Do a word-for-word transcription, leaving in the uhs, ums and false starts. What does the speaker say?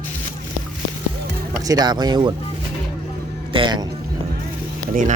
บักซีดาพญาอุ่น แตง อันนี้นะ